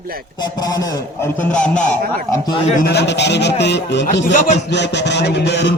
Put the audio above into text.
त्याचप्रमाणे हरिश्चंद्र अण्णा, आमचे जुने कार्यकर्ते, यांची सुद्धा उपस्थिती आहे. त्याप्रमाणे मुंबईवरून.